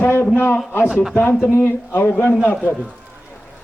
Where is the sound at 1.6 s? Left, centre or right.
Left.